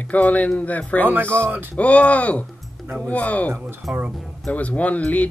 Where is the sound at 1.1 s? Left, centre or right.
Right.